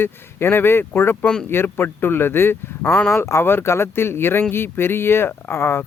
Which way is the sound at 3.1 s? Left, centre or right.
Left.